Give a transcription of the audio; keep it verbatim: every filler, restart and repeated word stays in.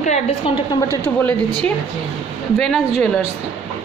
Address, contact নাম্বারটা একটু বলে দিচ্ছি। Venus jewellers.